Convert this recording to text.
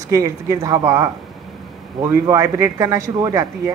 उसके इर्द गिर्द हवा वो भी वाइब्रेट करना शुरू हो जाती है।